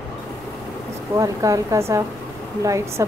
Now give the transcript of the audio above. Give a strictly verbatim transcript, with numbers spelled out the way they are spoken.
इसको हल्का हल्का सा लाइट सा।